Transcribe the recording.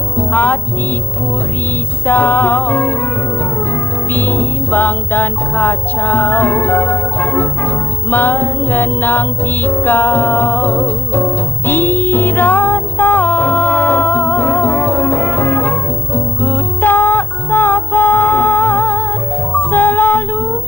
Hatiku risau, bimbang dan kacau, mengenang dikau di rantau. Ku tak sabar selalu.